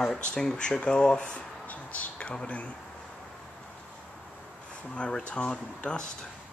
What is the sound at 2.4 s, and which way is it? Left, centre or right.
Speech, left.